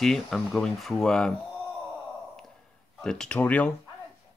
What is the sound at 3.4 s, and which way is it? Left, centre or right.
Speech, centre.